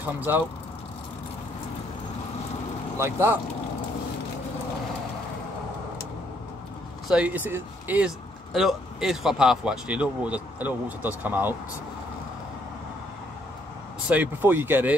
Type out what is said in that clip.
Comes out like that. So it is quite powerful actually. A little water does come out. So before you get it,